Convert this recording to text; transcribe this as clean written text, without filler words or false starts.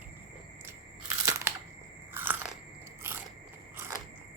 (no speech)